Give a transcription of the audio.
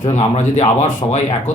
সুতরাং আমরা যদি আবার সবাই এক।